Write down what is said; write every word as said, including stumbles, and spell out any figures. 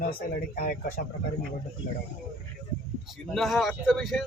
असेल आणि काय कशा प्रकारे निवडणूक लढवणार? चिन्ह हा आजचा विषय.